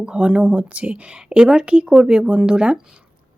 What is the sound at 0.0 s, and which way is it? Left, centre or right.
A woman's voice, centre.